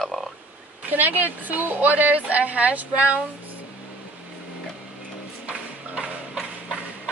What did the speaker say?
Can I get 2 orders of hash browns?